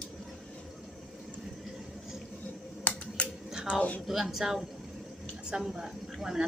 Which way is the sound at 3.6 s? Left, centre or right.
Left.